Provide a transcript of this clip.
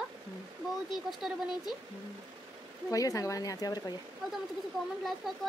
ବହୁତ ହି କଷ୍ଟରେ ବନେଇଛି। କହିବେ ସାଙ୍ଗମାନେ, ନିହାତି ଭାବରେ କହିବେ। ଆଉ ତ ମୋତେ କିଛି କମେଣ୍ଟ, ଲାଇକ୍ ଫାଇକ୍।